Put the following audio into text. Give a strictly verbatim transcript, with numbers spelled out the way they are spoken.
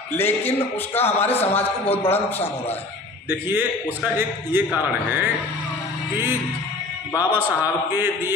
लेकिन उसका हमारे समाज को बहुत बड़ा नुकसान हो रहा है। देखिए, उसका एक ये कारण है कि बाबा साहब के दिए।